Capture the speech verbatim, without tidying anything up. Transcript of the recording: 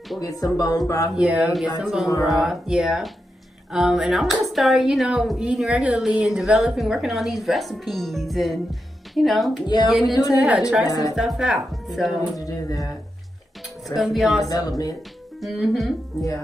We'll get some bone broth. Yeah, get some bone broth. Yeah. Um, and I'm gonna start, you know, eating regularly and developing, working on these recipes and, you know, yeah, getting into that, try that. some stuff out. We so we need to do that. It's gonna be awesome. Development. Mm-hmm. Yeah.